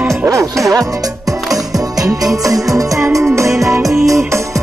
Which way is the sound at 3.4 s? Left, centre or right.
Right.